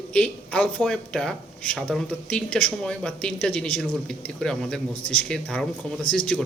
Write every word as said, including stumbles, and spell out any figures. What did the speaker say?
এই আলফা ওয়েভটা সাধারণত তিনটা সময় বা তিনটা জিনিসের উপর ভিত্তি করে আমাদের মস্তিষ্কে ধারণ ক্ষমতা সৃষ্টি করতে।